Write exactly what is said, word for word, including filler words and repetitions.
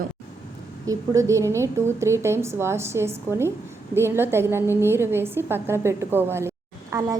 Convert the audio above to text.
ఇప్పుడు దీనిని two three times wash చేసుకొని దీనిలో తగినన్ని నీరు వేసి పక్కన పెట్టుకోవాలి. అలాగే.